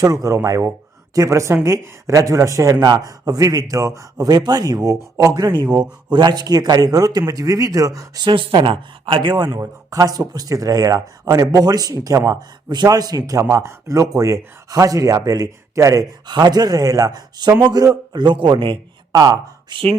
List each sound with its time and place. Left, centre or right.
0.0 s a woman's voice: right
8.2 s speech: right
9.5 s speech: right
12.7 s speech: right
16.2 s speech: right
19.1 s speech: right
19.7 s speech: right